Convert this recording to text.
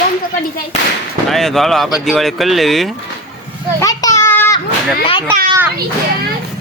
હા, તો હાલો આપણે દિવાળી કરી લેવી. ટાટા. અને પછી ટાટા.